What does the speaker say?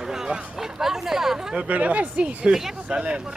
Es verdad. Creo que sí. Salen.